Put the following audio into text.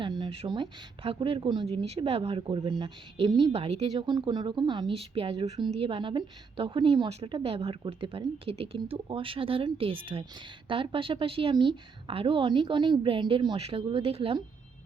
রান্নার সময় ঠাকুরের কোনো জিনিসে ব্যবহার করবেন না। এমনি বাড়িতে যখন কোনো রকম আমিষ পেঁয়াজ রসুন দিয়ে বানাবেন তখন এই মশলাটা ব্যবহার করতে পারেন, খেতে কিন্তু অসাধারণ টেস্ট হয়। তার পাশাপাশি আমি আরও অনেক অনেক ব্র্যান্ডের মশলাগুলো দেখলাম।